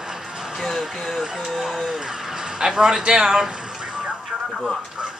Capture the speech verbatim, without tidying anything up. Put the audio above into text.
Go, go, go. I brought it down. Good boy.